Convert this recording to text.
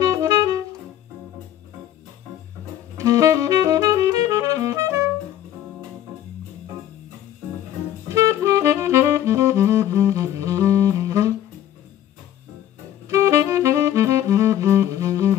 (no speech)